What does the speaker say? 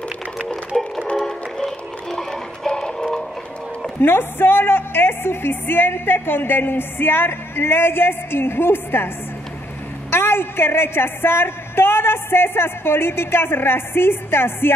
No solo es suficiente con denunciar leyes injustas, hay que rechazar todas esas políticas racistas y